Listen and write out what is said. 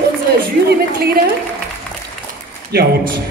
Unsere Jurymitglieder. Ja, und